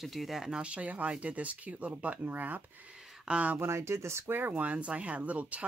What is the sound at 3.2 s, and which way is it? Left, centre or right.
Speech, right.